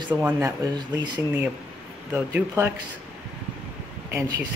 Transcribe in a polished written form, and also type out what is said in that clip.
The one that was leasing the duplex, and she